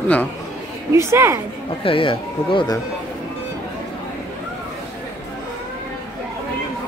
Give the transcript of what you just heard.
No. You said. Okay, yeah, we'll go there.